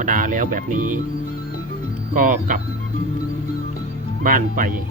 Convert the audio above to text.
ดาแล้วแบบนี้ ก็กลับ บ้านไป